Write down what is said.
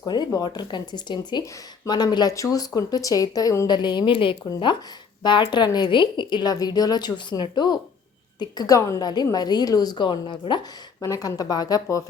Water consistency మనం ఇలా చూసుకుంటూ చేతితో ఉండలేమీ లేకుండా బ్యాటర్ అనేది ఇలా వీడియోలో చూస్తున్నట్టు థిక్గా ఉండాలి. మరీ లూజ్గా ఉన్నా కూడా మనకు అంత బాగా పర్ఫెక్ట్.